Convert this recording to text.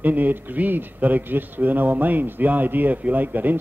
innate greed that exists within our minds, the idea, if you like, that